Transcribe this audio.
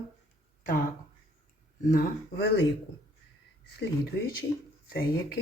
Так, на велику. Слідуючий це який?